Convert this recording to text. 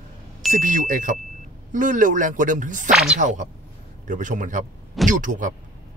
CPU X ครับ ลื่นเร็วแรงกว่าเดิมถึง 3 เท่าครับ เดี๋ยวไปชมกันครับ YouTube ครับ